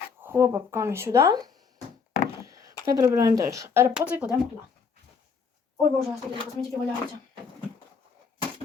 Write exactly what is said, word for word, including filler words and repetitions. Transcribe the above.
Хопа, поки сюди. Ми прибираємо далі. AirPods кладемо туди. Ой, боже, скільки косметики валяється.